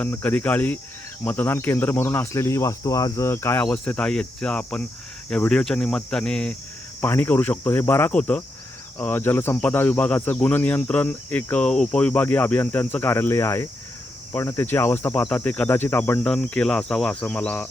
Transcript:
पण कधी काळी मतदान केंद्र म्हणून असलेली ही वास्तू आज काय अवस्थेत आहे याच्या आपण या व्हिडिओच्या निमित्ताने पाहणी करू शकतो. हे बराक होतं. जलसंपदा विभागाचं गुणनियंत्रण एक उपविभागीय अभियंत्यांचं कार्यालय आहे, पण त्याची अवस्था पाहता ते कदाचित अबंडन केलं असावं असं मला.